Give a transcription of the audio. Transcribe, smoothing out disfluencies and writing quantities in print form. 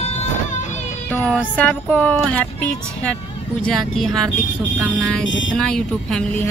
तो सबको हैप्पी छठ पूजा की हार्दिक शुभकामनाएं। जितना यूट्यूब फैमिली है।